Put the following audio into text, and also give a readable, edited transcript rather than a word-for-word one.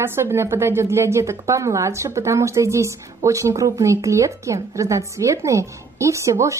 Особенно подойдет для деток помладше, потому что здесь очень крупные клетки, разноцветные и всего